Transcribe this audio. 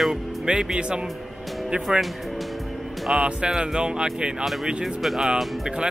There may be some different standalone arcade in other regions, but the